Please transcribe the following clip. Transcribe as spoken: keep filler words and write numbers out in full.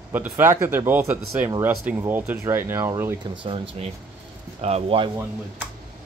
But the fact that they're both at the same resting voltage right now really concerns me. Uh, why one would